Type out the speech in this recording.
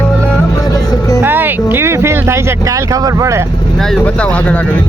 કેવી ફીલ થાય છે કાલ ખબર પડે. ના, એ બતાવો આગળ આગળ.